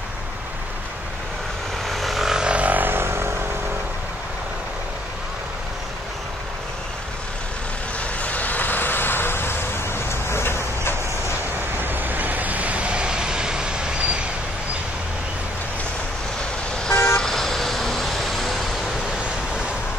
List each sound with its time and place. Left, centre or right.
1.9 s vehicle: centre; by 3.3 s right
8.2 s vehicle: left
11.8 s vehicle: right
16.9 s vehicle: left
17.2 s vehicle: centre